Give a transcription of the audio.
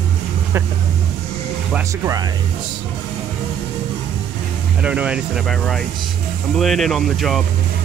Classic rides. I don't know anything about rides. I'm learning on the job.